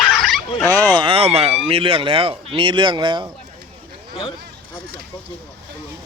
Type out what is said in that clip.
อ้าว มา มีเรื่องแล้ว มีเรื่องแล้ว เดี๋ยว